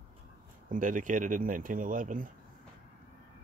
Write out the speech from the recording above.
And dedicated in 1911.